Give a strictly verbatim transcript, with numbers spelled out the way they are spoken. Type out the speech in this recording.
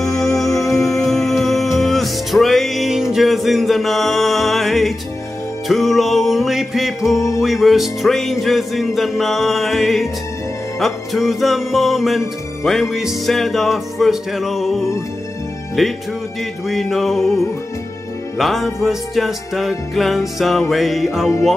Strangers in the night, two lonely people, we were strangers in the night. Up to the moment when we said our first hello, little did we know, love was just a glance away, a